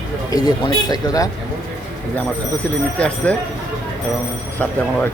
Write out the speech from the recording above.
এই যে ফনিক্স সাইকেলটা, এই যে আমার ছোটো ছেলে নিতে আসছে এবং সাথে আমার।